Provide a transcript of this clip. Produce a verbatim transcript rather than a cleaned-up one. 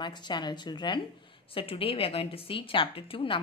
Maths channel children. So today we are going to see chapter two.